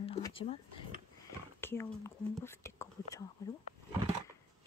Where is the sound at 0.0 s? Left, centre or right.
Centre.